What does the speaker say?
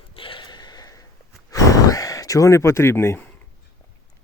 Фух, чого не потрібний?